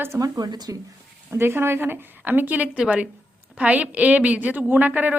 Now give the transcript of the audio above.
সমান 23। দেখে নাও, এখানে আমি কি লিখতে পারি? 5ab যেহেতু গুণ আকারে।